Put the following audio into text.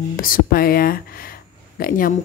Supaya nggak nyamuk.